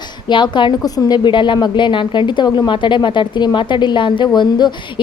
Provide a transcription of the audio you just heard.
ಯಾವ ಕಾರಣಕ್ಕೂ ಸುಮ್ಮನೆ ಬಿಡಲ್ಲ ಮಗಳೇ, ನಾನು ಖಂಡಿತವಾಗ್ಲೂ ಮಾತಾಡೇ ಮಾತಾಡ್ತೀನಿ. ಮಾತಾಡಿಲ್ಲ ಅಂದರೆ ಒಂದು.